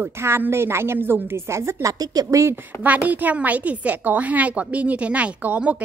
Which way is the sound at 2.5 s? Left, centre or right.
Right.